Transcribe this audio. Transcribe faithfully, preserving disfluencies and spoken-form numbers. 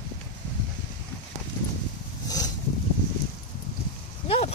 No.